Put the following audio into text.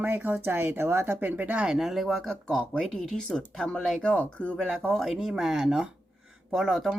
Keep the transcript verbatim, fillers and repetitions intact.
ไม่เข้าใจแต่ว่าถ้าเป็นไปได้นะเรียกว่าก็กรอกไว้ดีที่สุดทำอะไรก็คือเวลาเขาไอ้นี่มาเนาะ เพราะเราต้อง